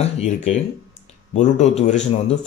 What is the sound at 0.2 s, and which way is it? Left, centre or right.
Speech, left.